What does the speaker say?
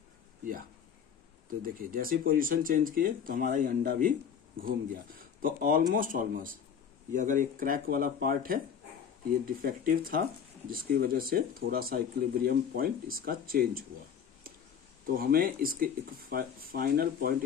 या तो देखिए जैसे ही पोजीशन चेंज किए तो हमारा ये अंडा भी घूम गया। तो ऑलमोस्ट ये अगर एक क्रैक वाला पार्ट है, ये डिफेक्टिव था जिसकी वजह से थोड़ा सा इक्विलिब्रियम पॉइंट इसका चेंज हुआ। तो हमें इसके एक फाइनल पॉइंट।